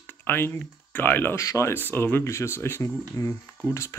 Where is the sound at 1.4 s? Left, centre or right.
Left.